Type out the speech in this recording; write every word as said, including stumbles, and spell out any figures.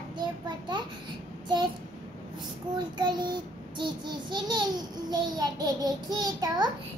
पता ते स्कूल कली चीची से ले ले देखी तो।